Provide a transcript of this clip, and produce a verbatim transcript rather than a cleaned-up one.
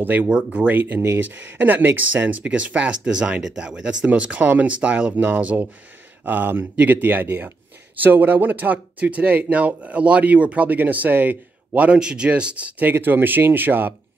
They work great in these, and that makes sense because Fasst designed it that way. That's the most common style of nozzle. Um, you get the idea. So what I want to talk to today, now, a lot of you are probably going to say, why don't you just take it to a machine shop?